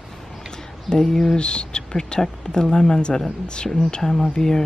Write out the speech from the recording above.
They use to protect the lemons at a certain time of year.